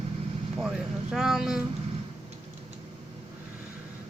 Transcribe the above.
Podjeżdżamy.